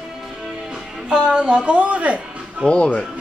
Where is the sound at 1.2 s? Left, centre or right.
Right.